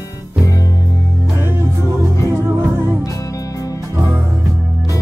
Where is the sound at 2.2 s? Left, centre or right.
Right.